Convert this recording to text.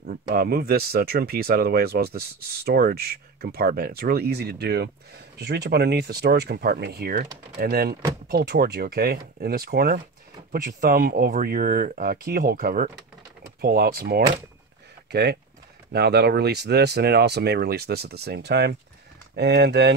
move this trim piece out of the way, as well as this storage compartment. It's really easy to do. Just reach up underneath the storage compartment here and then pull towards you, okay? In this corner, put your thumb over your keyhole cover, pull out some more, okay? Now that'll release this, and it also may release this at the same time. And then